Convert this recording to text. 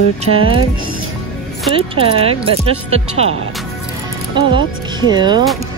Tags. Clue tag, but just the top. Oh, that's cute.